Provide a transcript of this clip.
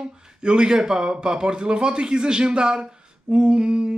Eu liguei para a Porta e Lavota e quis agendar o.